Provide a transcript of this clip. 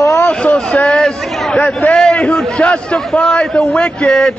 Also says that they who justify the wicked.